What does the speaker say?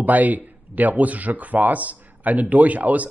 Wobei der russische Kwas eine durchaus